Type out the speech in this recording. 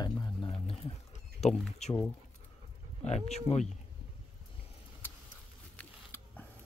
មកណានេះទុំជោផ្អែមឈ្ងុយ។